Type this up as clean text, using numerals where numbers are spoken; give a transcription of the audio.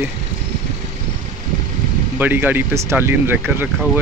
बड़ी गाड़ी पे स्टालियन रेकर रखा हुआ।